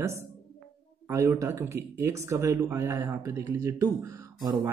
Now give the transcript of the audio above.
Iota, क्योंकि x का value आया है यहाँ पे देख लीजिए 2 और y।